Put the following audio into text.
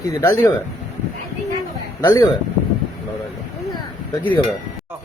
কি দিয়ে? ডাল দিয়ে খাবে? ডাল দিয়ে খাবে? না, ডাল দাও। তাহলে কি দিয়ে খাবে?